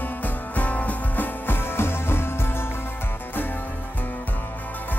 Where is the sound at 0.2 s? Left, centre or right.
Left.